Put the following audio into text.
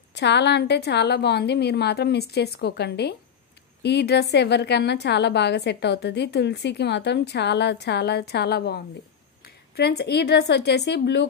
చాలా అంటే చాలా బాగుంది, మీరు మాత్రం మిస్ చేసుకోకండి. ఈ డ్రెస్ ఎవరికన్నా చాలా బాగా సెట్ అవుతుంది. తులసికి మాత్రం చాలా చాలా చాలా బాగుంది. ఫ్రెండ్స్, ఈ డ్రెస్ వచ్చేసి బ్లూ.